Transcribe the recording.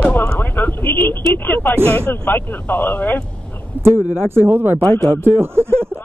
Maybe Keith could park there so his bike doesn't fall over. Dude, it actually holds my bike up too.